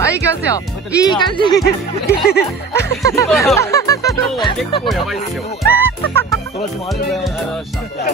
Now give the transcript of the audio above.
はい、行きますよ。いい感じ。今日は結構やばいっすよ。今年もありがとうございました。